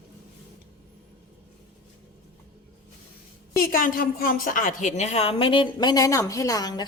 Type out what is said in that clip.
วิธีการทำความสะอาดเห็ดนะคะไม่แนะนำให้ล้างนะ